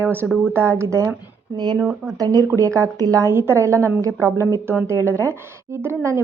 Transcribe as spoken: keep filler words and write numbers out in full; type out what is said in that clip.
ಒಸಡು ಊತ ಆಗಿದೆ, ಏನು ತಣ್ಣೀರು ಕುಡಿಯೋಕ್ಕಾಗ್ತಿಲ್ಲ, ಈ ಥರ ಎಲ್ಲ ನಮಗೆ ಪ್ರಾಬ್ಲಮ್ ಇತ್ತು ಅಂತ ಹೇಳಿದ್ರೆ ಇದರಿಂದ.